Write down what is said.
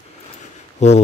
Little